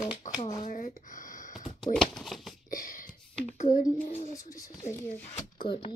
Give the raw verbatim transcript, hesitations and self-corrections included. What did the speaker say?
Card. Wait. Good mail. That's what it says right here. Good.